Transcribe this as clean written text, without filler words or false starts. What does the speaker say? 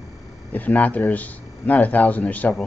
If not, there's not 1,000, there's several.